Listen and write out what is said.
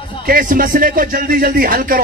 कि इस मसले को जल्दी जल्दी हल करो।